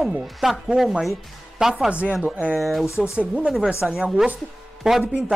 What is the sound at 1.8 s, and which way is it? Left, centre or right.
Speech, right.